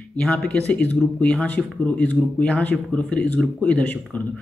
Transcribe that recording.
यहाँ पे कैसे, इस ग्रुप को यहाँ शिफ्ट करो, इस ग्रुप को यहाँ शिफ्ट करो, फिर इस ग्रुप को इधर शिफ्ट कर दो।